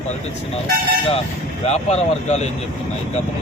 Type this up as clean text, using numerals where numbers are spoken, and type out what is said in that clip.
పర్యటిస్తున్నారు. ముఖ్యంగా వ్యాపార వర్గాలు ఏం చెప్తున్నాయి? గతంలో